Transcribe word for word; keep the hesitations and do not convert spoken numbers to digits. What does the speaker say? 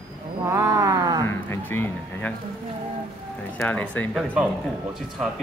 哇，嗯，很均匀的，很像，很像雷射那你帮我顾，我去擦。